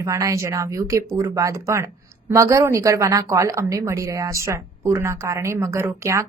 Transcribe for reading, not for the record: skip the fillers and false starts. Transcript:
મેરવાણાએ જણાવ્યું કે પૂર બાદ પણ મગરો નીકળવાના કોલ અમને મળી રહ્યા છે. પૂરના કારણે મગરો ક્યાંક